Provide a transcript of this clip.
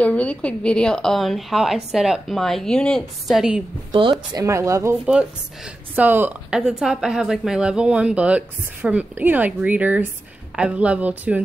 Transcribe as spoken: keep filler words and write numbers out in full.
A really quick video on how I set up my unit study books and my level books. So at the top I have like my level one books from, you know, like readers. I have level two and